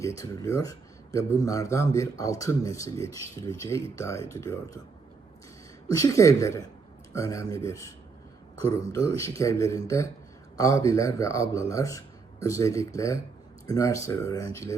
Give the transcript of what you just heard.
Getiriliyor ve bunlardan bir altın nesil yetiştirileceği iddia ediliyordu. Işık Evleri önemli bir kurumdu. Işık Evlerinde abiler ve ablalar, özellikle üniversite öğrencileri.